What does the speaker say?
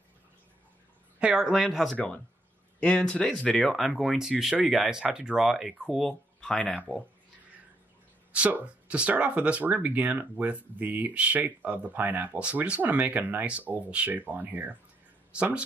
Hey Artland, how's it going? In today's video, I'm going to show you guys how to draw a cool pineapple. So to start off with this, we're going to begin with the shape of the pineapple. So we just want to make a nice oval shape on here. So I'm just